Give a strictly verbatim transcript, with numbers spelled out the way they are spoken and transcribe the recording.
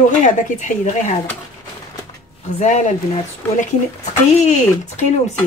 غير هذا كيتحيد، غير هذا غزاله البنات، ولكن ثقيل ثقيل ومسير.